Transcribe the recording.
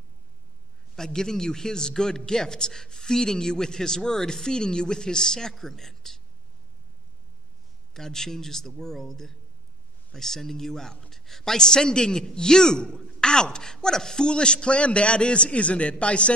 By giving you his good gifts, feeding you with his word, feeding you with his sacrament. God changes the world by sending you out. By sending you out. What a foolish plan that is, isn't it? By